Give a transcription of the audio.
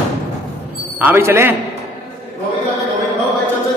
हाँ भाई चलें।